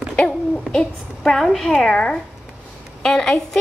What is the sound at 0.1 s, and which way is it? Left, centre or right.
A child's voice, centre.